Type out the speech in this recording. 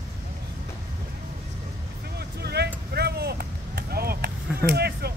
Estuvo chulo, ¿eh? Bravo. Bravo. Chulo eso.